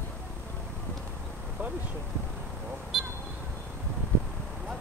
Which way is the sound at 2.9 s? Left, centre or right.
Centre.